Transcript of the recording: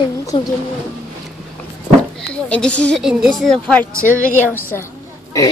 You can give me. And this is a part 2 video, so.